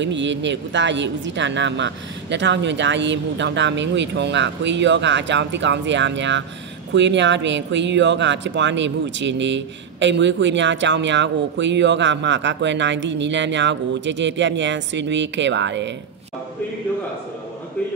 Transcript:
ွေးမြူရေးနှင့်ကုသရေးဦးစီးဌာနမှ လက်ထောက်ညွှန်ကြားရေးမှူး ဒေါက်တာမင်းငွေထွန်းက ခွေးရောဂါအကြောင်းသိကောင်းစရာများ၊ ခွေးများတွင် ခွေးရောဂါဖြစ်ပွားနေမှုအခြေအနေ၊ အိမ်မွေးခွေးများအကြောင်းများကို ခွေးရောဂါမှကာကွယ်နိုင်သည့်နည်းလမ်းများကို ကြည်ကြည်ပြန့်ပြန့်ဆွေးနွေးခဲ့ပါတယ် ။ ခွေးရောဂါဆိုတာပေါ့နော်၊ ခွေး